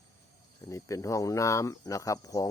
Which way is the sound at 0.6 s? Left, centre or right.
Centre.